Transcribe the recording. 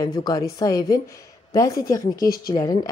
Vüqar İsayevin bəzi texniki işçilərin.